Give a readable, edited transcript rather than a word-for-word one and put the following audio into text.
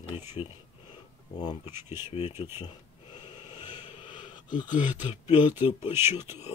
Лечит, лампочки светятся. Какая-то пятая по счету.